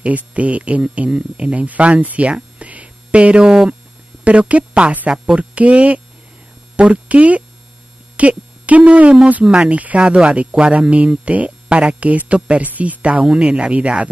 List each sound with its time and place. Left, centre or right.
0.0 s speech: right
2.6 s a sound: right
4.2 s a woman's voice: right
12.6 s speech: right
13.3 s speech: right